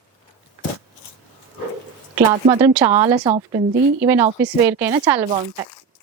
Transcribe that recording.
Cloth మాత్రం చాలా soft ఉంది. ఈవెన్ ఆఫీస్ వేర్కైనా చాలా బాగుంటాయి.